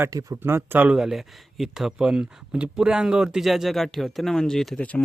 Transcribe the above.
गाठी फुटणं चालू झाल्या. इथं पण म्हणजे पुऱ्या अंगावरती ज्या ज्या गाठी होत्या ना, म्हणजे इथं त्याच्या.